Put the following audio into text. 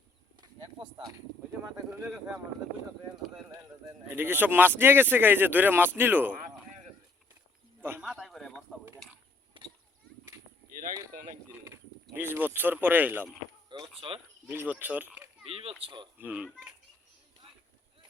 এক বস্তা। ওই যে মাথা ঘুরে গেছে আমার। এদিকে সব মাছ নিয়ে গেছে গাই, যে ধরে মাছ নিল। মাথায় করে বস্তা বইরা। এর আগে তো অনেক দিন। 20 বছর পরে এলাম। কয় বছর? 20 বছর। 20 বছর। হুম।